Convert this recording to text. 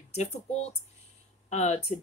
Difficult to